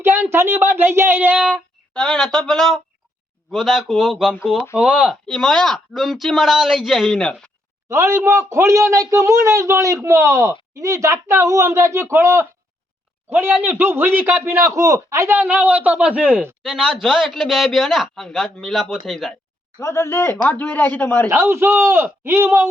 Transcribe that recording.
ક્યાં થની બાદ લઈ જાય રે. તમે નતો પેલો ગોદા કુવો, ગમ કુવો? ઓવે. ઈમાં યા ડુમચી મરાવા લઈ જાય હીને. ધોળીમાં ખોળિયો નહીં કે હું નહીં ધોળીમાં એની જાતના હું અમદાજી ખોળો ખોળિયાની ઢૂબ હુધી કાપી નાખું. આયદા ના હોય તો પછી. તે ના જોય એટલે બે બે ને હંગાત મિલાપો થઈ જાય. જો જલ્દી, વાટ જોઈ રહ્યા છે તમારી. જાઉં છું ઈમાં.